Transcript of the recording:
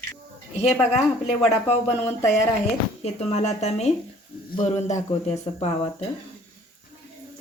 हे बघा, आपले वडापाव बनवून तयार आहेत. हे तुम्हाला आता मी भरून दाखवते असं पावात.